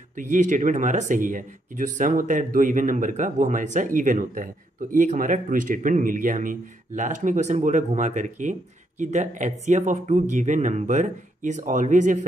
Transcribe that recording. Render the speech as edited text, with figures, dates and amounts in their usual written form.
तो ये स्टेटमेंट हमारा सही है कि जो सम होता है दो इवन नंबर का वो हमारे साथ इवन होता है। तो एक हमारा ट्रू स्टेटमेंट मिल गया हमें। लास्ट में क्वेश्चन बोल रहा है घुमा करके कि the HCF of two given number is always a